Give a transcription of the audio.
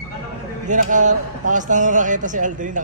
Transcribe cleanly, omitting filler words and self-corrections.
Hindi nakataas ng raketa si Aldrin.